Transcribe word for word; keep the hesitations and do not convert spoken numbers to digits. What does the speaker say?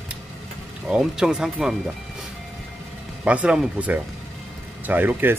엄청 상큼합니다. 맛을 한번 보세요. 자, 이렇게.